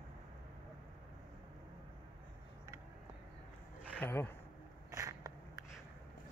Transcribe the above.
اهو.